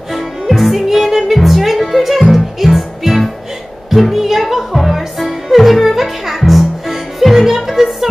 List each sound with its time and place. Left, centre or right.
0.1 s music: centre